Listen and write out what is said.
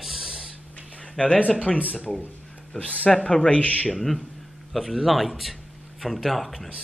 Now there's a principle of separation of light from darkness.